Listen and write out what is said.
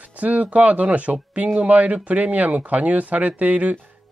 普通カードのショッピングマイルプレミアム加入されている。